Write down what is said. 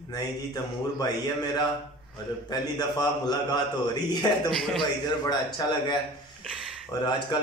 नहीं जी, तैमूर भाई है मेरा और पहली दफ़ा मुलाकात हो रही है। तैमूर भाई से बड़ा अच्छा लगा है और आजकल।